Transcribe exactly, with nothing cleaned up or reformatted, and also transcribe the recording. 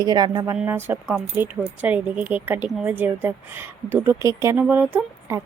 এদিকে রান্না বান্না সব কমপ্লিট হচ্ছে, আর এদিকে কেক কাটিং হবে। যেহেতু দুটো কেক কেন বলো তো, এক।